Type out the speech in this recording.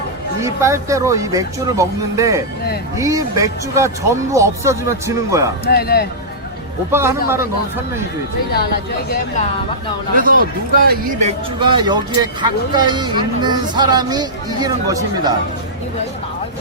이 빨대로 이 맥주를 먹는데 이 맥주가 전부 없어지면 지는 거야. 네. 오빠가 하는 말은 넌 설명해줘야지. Bây giờ là chơi game là bắt đầu là 그래서 누가 이 맥주가 여기에 가까이 있는 사람이 이기는 것입니다. Như vậy.